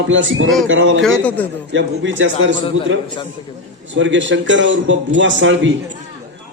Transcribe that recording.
आपल्याला स्मरण करावं लागेल. या भूमीचे असणारे सुपुत्र स्वर्गीय शंकरराव उर्फ बुवा साळवी.